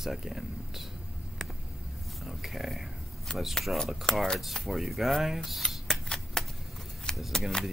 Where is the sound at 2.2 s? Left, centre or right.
Centre.